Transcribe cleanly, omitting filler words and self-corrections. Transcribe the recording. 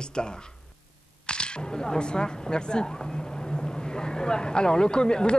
Star. Bonsoir, merci. Alors, vous